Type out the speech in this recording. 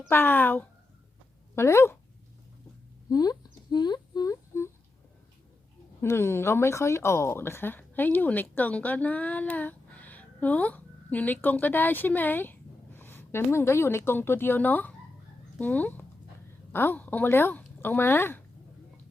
เปล่า มาเร็ว หืมหืมหืมหืม หนึ่งก็ไม่ค่อยออกนะคะ ให้อยู่ในกรงก็น่ารัก เนาะอยู่ในกรงก็ได้ใช่ไหม งั้นหนึ่งก็อยู่ในกรงตัวเดียวเนาะ หืม เอาออกมาเร็ว ออกมา